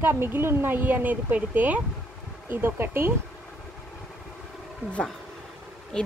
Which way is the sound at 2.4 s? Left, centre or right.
Right.